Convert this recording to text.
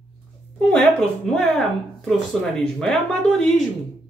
Não é profissionalismo, é amadorismo.